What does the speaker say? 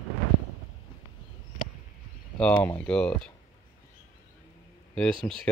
Oh my god. There's some